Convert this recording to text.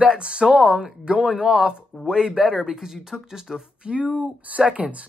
That song going off way better because you took just a few seconds.